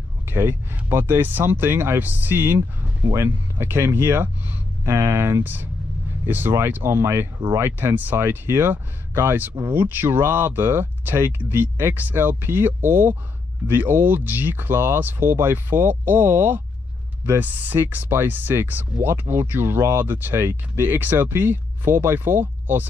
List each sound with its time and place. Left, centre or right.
0.3 s speech: right